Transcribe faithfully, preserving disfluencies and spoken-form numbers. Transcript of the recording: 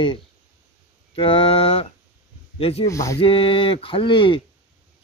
तर याची भाजी खाल्ली.